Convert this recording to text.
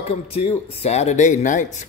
Welcome to Saturday Night's